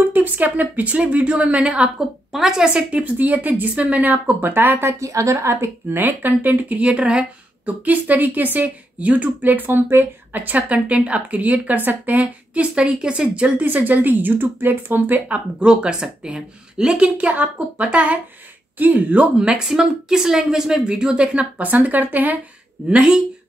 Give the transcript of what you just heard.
Tips के अपने पिछले वीडियो में मैंने आपको 5 ऐसे टिप्स दिए थे जिसमें मैंने आपको बताया था कि अगर आप एक नए कंटेंट क्रिएटर है तो किस तरीके से YouTube platform पे अच्छा कंटेंट आप क्रिएट कर सकते हैं, किस तरीके से जल्दी से जल्दी YouTube platform पे आप ग्रो कर सकते हैं। लेकिन क्या आपको पता है कि लोग मैक्सिमम किस लैंग्वेज में वीडियो देखना पसंद करते हैं? नहीं।